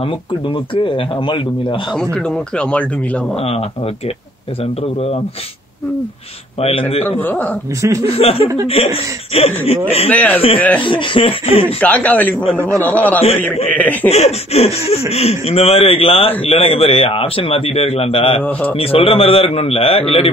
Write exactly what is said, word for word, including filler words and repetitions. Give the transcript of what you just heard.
அமுக்கு டுமுக்கு அமால் டுமிலா. அமுக்கு டுமுக்கு அமால் டுமிலாமா. ஆ okay. Centre bro வாயில இருந்து ப்ரோ என்னையா அது காக்கா வலிப்பு வந்தப்போ நல்லா வரா மாதிரி இருக்கு. இந்த மாதிரி வைக்கலாம். இல்லன்னா இங்க பாரு ஆப்ஷன் மாத்திட்டே இருக்கலாம்டா. நீ சொல்ற மாதிரி தான் இருக்கணும்ல, இல்லாட்டி.